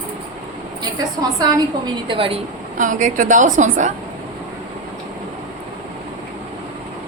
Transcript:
একটা শশা আমি কমিয়ে দিতে পারি, আমাকে একটা দাও শশা।